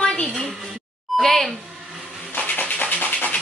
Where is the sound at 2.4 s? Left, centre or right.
Left.